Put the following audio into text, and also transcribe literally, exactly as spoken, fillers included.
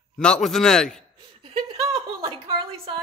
Not with an A. No, like Carly Simon.